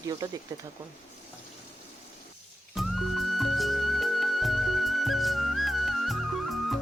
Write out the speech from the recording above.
ভিডিওটা দেখতে থাকুন।